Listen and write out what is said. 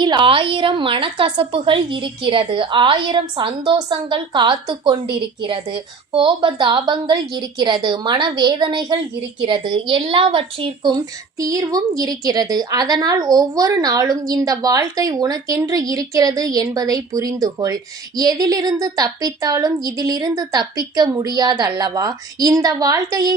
ஆயிரம் மனக்கசப்புகள் இருக்கிறது, ஆயிரம் சந்தோஷங்கள் காத்து கொண்டிருக்கிறது, கோபதாபங்கள் இருக்கிறது, மனவேதனைகள் இருக்கிறது, எல்லாவற்றிற்கும் தீர்வும் இருக்கிறது. அதனால் ஒவ்வொரு நாளும் இந்த வாழ்க்கை உனக்கென்று இருக்கிறது என்பதை புரிந்து கொள். எதிலிருந்து தப்பித்தாலும் இதிலிருந்து தப்பிக்க முடியாதல்லவா? இந்த வாழ்க்கையை.